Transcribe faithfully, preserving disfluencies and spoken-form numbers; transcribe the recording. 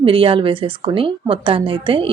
మిరియాలు వేసేసుకుని మొత్తాన్ని అయితే.